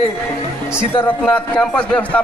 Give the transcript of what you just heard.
सिद्ध रत्ननाथ क्याम्पस व्यवस्थापन।